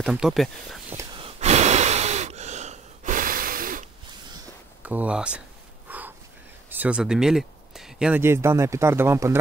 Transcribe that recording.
Этом топе. Класс. Все задымели. Я надеюсь, данная петарда вам понравилась.